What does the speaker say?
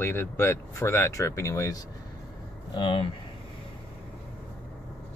But for that trip anyways.